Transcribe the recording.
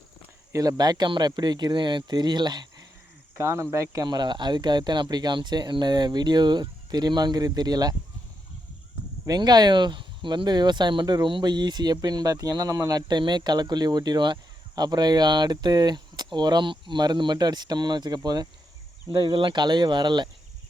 இதில் back camera எப்படி வைக்கிறதுன்னு எனக்கு தெரியலை, காணும் பேக் கேமரா. அதுக்காகத்தான் நான் அப்படி காமிச்சேன். என்ன வீடியோ தெரியுமாங்கிறது தெரியலை. வெங்காயம் வந்து விவசாயம் பண்ணுறது ரொம்ப ஈஸி. எப்படின்னு பார்த்தீங்கன்னா, நம்ம நட்டையுமே களைக்கொல்லி ஓட்டிடுவோம். அப்புறம் அடுத்து உரம் மருந்து மட்டும் அடிச்சிட்டோம்னு வச்சுக்க போதும். இந்த இதெல்லாம் களையே வரலை.